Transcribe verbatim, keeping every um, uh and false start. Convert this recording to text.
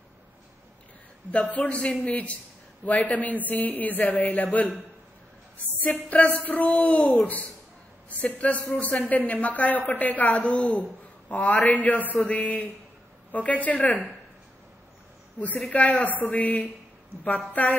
The foods in which vitamin C is available. Citrus fruits. Citrus fruits అంటే నిమ్మకాయ ఒకటే కాదు, ఆరెంజ్ వస్తుంది. ఓకే చిల్డ్రన్, ఉసిరికాయ వస్తుంది, బత్తాయి.